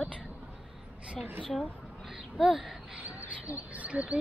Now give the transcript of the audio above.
Sancho. Oh, slippery.